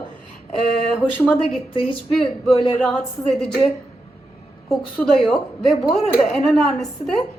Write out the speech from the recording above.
Hoşuma da gitti. Hiçbir böyle rahatsız edici kokusu da yok. Ve bu arada en önemlisi de